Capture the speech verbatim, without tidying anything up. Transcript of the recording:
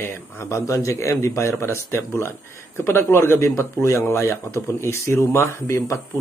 M. Nah, bantuan J K M dibayar pada setiap bulan kepada keluarga B empat puluh yang layak ataupun isi rumah B empat puluh.